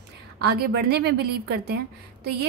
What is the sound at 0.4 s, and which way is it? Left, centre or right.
A woman's voice, right.